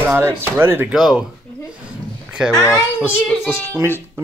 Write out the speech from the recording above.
On it. It's ready to go. Okay, well, let me.